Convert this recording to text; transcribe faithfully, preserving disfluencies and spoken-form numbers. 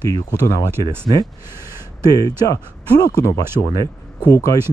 ていうことなわけですね。で、じゃあ、部落の場所をね、公開し